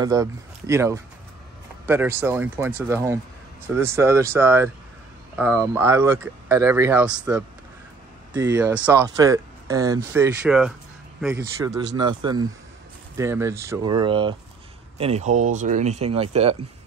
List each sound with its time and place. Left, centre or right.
0.0 s speech: centre